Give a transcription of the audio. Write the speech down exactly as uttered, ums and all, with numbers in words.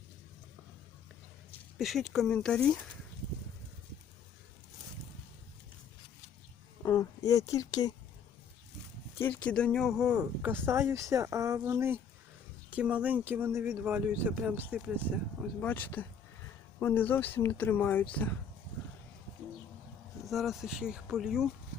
Пишіть коментарі. О, я тільки, тільки до нього касаюся, а вони, ті маленькі, вони відвалюються, прям сипляться. Ось бачите, вони зовсім не тримаються. Зараз ще їх полью.